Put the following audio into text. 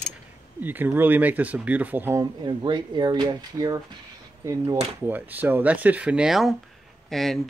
You can really make this a beautiful home in a great area here in Northport. So that's it for now. And